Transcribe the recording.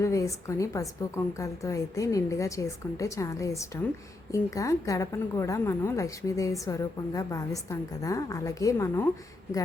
వేసుకొని పసుపు కుంకాలతో అయితే నిండుగా చేసుకుంటే చాలా ఇష్టం. ఇంకా గడపను కూడా మనం లక్ష్మీదేవి స్వరూపంగా భావిస్తాం కదా, అలాగే మనం.